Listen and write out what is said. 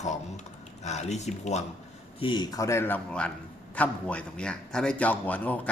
ของ ลีคิมฮวงที่เขาได้รางวัลถ้ำหวยตรงนี้ถ้าได้จองหวนก็